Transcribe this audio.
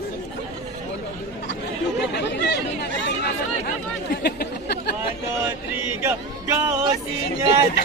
1, 2, 3, go! Go, Sinyal!